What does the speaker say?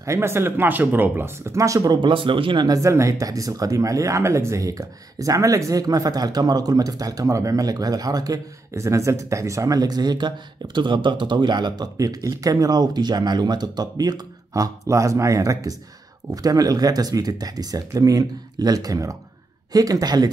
هي مثلا 12 Pro Plus، ال 12 Pro Plus لو اجينا نزلنا هي التحديث القديم عليه عمل لك زي هيك. إذا عمل لك زي هيك ما فتح الكاميرا، كل ما تفتح الكاميرا بيعمل لك بهذا الحركة. إذا نزلت التحديث وعمل لك زي هيك، بتضغط ضغطه طويلة على التطبيق الكاميرا وبتيجي على معلومات التطبيق. ها لاحظ معي نركز، وبتعمل إلغاء تثبيت التحديثات لمين؟ للكاميرا. هيك انت حليت.